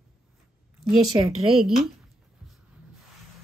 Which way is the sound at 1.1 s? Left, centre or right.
Centre.